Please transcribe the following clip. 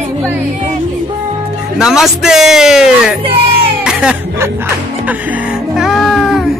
Namaste.